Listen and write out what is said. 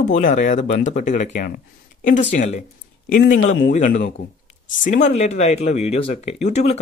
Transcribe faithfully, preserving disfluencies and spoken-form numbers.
പോലും അറിയാതെ ബന്ധപ്പെട്ട് കിടക്കുകയാണ്. ഇൻട്രസ്റ്റിംഗ് അല്ലേ? ഇനി നിങ്ങൾ മൂവി കണ്ടു നോക്കൂ. സിനിമ റിലേറ്റഡ് ആയിട്ടുള്ള വീഡിയോസൊക്കെ യൂട്യൂബിൽ.